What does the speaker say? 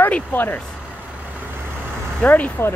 30 footers. 30 footers.